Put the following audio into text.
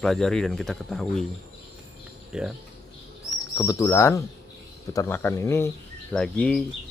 Pelajari dan kita ketahui ya. Kebetulan peternakan ini lagi